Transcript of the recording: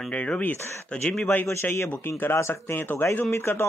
Rupees. तो जिन भी भाई को चाहिए बुकिंग करा सकते हैं। तो गाइज उम्मीद करता हूँ।